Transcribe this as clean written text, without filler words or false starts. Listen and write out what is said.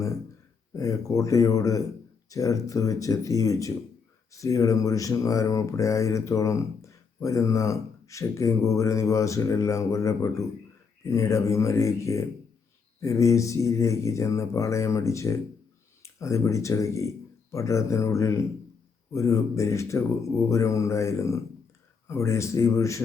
കോട്ടയോട് ചേർത്ത് വെച്ച് തീവച്ചു. സ്ത്രീകളും പുരുഷന്മാരും ഉൾപ്പെടെ 1000-ത്തോളം വരുന്ന ഷെക്കേം ഗോപുരനിവാസികളെല്ലാം കൊല്ലപ്പെട്ടു. പിന്നീട് അബീമേലെക്ക് തെബേസിലേക്ക് ചെന്ന് പാളയമടിച്ച് അത് പിടിച്ചടക്കി. പട്ടണത്തിനുള്ളിൽ ഒരു ബലിഷ്ഠ ഗോപുരമുണ്ടായിരുന്നു. അവിടെ സ്ത്രീ പുരുഷ.